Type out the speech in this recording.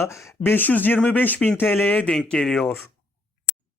525 bin TL'ye denk geliyor.